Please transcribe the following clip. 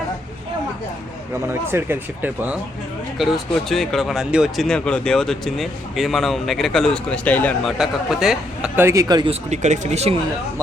ఇక మనం ఇటు సైడ్కి వెళ్ళి షిఫ్ట్ అయిపోయాం. ఇక్కడ చూసుకోవచ్చు, ఇక్కడ ఒక నంది వచ్చింది, అక్కడ దేవత వచ్చింది. ఇది మనం నకిరేకల్ చూసుకునే స్టైల్ అనమాట. కాకపోతే అక్కడికి ఇక్కడ చూసుకుంటే ఇక్కడ ఫినిషింగ్.